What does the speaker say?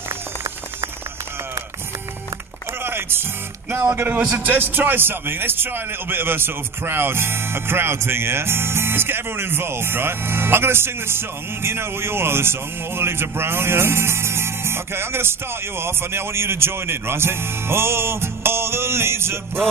All right. Now I'm going to let's try something. Let's try a little bit of a sort of crowd thing here. Let's get everyone involved, right? I'm going to sing this song. You know, we all know the song. All the Leaves Are Brown, you know? Okay, I'm going to start you off, and I want you to join in, right? Say, oh, all the leaves are brown.